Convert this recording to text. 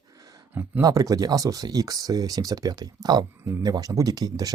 На прикладі Asus X75, а неважно, будь-який дешевий.